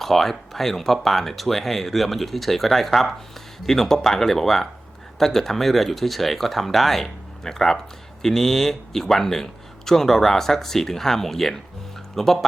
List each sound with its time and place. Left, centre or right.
0.0 s speech: centre